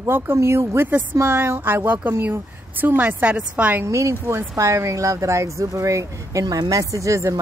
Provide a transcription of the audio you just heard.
Welcome you with a smile. I welcome you to my satisfying, meaningful, inspiring love that I exuberate in my messages, in my